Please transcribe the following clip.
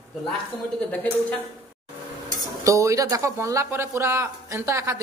ତ ଲାଷ୍ଟ ମୁଇଁ ଟିକେ ଦେଖେଇ ଦଉଛେଁ। ତ ଇଟା ଦେଖ, ବନଲା ପରେ ପୁରା ଏନ୍ତା ଏଖା।